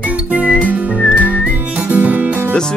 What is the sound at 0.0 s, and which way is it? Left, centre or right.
Music, right.